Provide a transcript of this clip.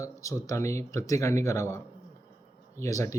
स्वतःने प्रत्येकाने करावा यासाठी.